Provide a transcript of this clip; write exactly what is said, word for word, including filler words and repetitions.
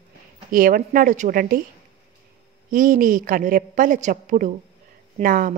ఏమంటున్నాడో చూడండి. ఈ నీ కనురెప్పల చప్పుడు నా.